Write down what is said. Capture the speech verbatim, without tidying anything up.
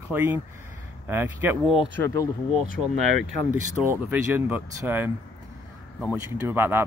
Clean. Uh, if you get water, a build-up of water on there, it can distort the vision, but um, not much you can do about that.